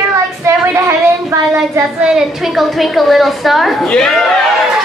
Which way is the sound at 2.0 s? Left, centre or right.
Centre.